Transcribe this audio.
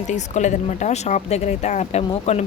తీసుకోలేదనమాట. Shop దగ్గర అయితే ఆపాము. కొన్ని.